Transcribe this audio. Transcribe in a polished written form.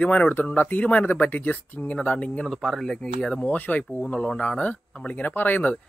തീരുമാനമെടുത്തിട്ടുണ്ട്. ആ തീരുമാനത്തെ പറ്റി ജസ്റ്റ് ഇങ്ങനെ താണ്ട് ഇങ്ങനെ ഒന്ന് പറഞ്ഞില്ലെങ്കിൽ അത് മോശമായി പോകുന്നുള്ളതുകൊണ്ടാണ് നമ്മളിങ്ങനെ പറയുന്നത്.